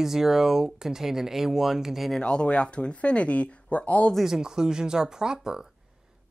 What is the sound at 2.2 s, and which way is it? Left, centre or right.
Speech, left.